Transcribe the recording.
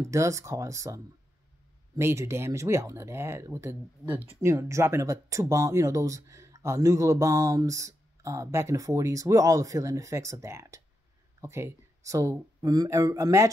Does cause some major damage. We all know that with the dropping of a two bomb, those nuclear bombs back in the 40s. We're all feeling the effects of that. Okay, so imagine.